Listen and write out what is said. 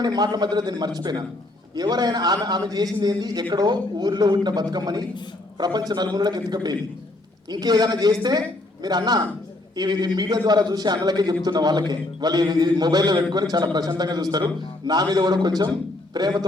మాటల మధ్యలో దీన్ని మర్చిపోయినాను. ఎవరైనా ఆమె చేసింది ఏంది? ఎక్కడో ఊరిలో పుట్టిన బతుకమ్మని ప్రపంచ నలుమూలలకు ఎత్తుకపోయింది. ఇంకేదైనా చేస్తే మీరు అన్న ఇవి మీడియా ద్వారా చూసి అన్నలకే చెప్తున్న వాళ్ళకే, వాళ్ళు ఇది మొబైల్లో పెట్టుకొని చాలా ప్రశాంతంగా చూస్తారు. నా మీద కూడా కొంచెం ప్రేమతో.